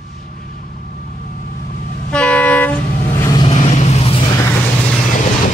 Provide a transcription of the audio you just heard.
(no speech)